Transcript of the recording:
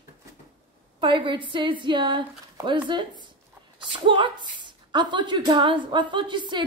Favorite says here, what is it? Squats. I thought you said